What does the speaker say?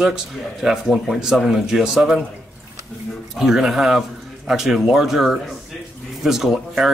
to f1.7 in the GS7. You're going to have actually a larger physical area.